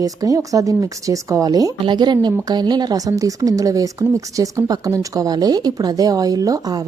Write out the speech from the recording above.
వేసుకుని ఒకసారి దీన్ని మిక్స్ చేసుకోవాలి. అలాగే 2 నిమ్మకాయల్ని ఇలా రసం తీసుకుని ఇందులో వేసుకుని మిక్స్ చేసుకుని పక్కన ఉంచుకోవాలి. ఇప్పుడు అదే ఆయిల్లో